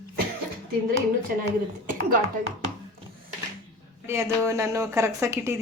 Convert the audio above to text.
ತಿಂದರೆ ಇನ್ನೂ ಚೆನ್ನಾಗಿರುತ್ತೆ ಘಾಟಾಗಿ. ನೋಡಿ, ಅದು ನಾನು ಕರಗ್ಸಕ್ಕಿಟ್ಟಿದ್ದೀನಿ.